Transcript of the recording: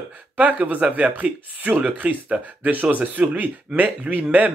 Pas que vous avez appris sur le Christ des choses sur lui, mais lui-même.